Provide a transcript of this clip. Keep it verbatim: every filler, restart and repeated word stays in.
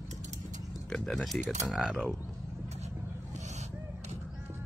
Ganda na sikat ng araw.